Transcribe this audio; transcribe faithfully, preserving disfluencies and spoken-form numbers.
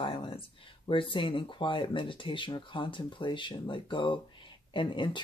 Silence, where it's saying in quiet meditation or contemplation, let go and enter.